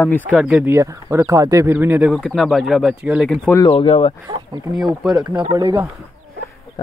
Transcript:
Mix करके दिया और खाते फिर भी नहीं। देखो कितना बाजरा बच गया, लेकिन फुल हो गया हुआ, लेकिन ये ऊपर रखना पड़ेगा।